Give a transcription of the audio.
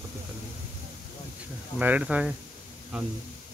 अच्छा, मैरिड था ये? हाँ जी।